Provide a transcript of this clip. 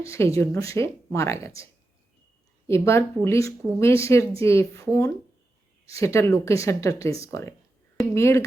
সেই জন্য সে মারা গেছে। এবার পুলিশ কুমেশের যে ফোন, সেটার লোকেশানটা ট্রেস করে। মেয়ের।